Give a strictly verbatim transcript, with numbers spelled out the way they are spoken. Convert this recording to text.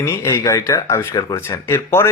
তিনি এই গাড়িটা আবিষ্কার করেছেন। এরপরে।